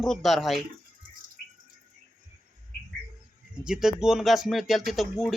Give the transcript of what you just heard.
समृद्धार आहे. जिथं दोन घास मिळतील तिथं गोडी.